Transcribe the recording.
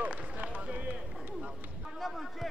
Andiamo.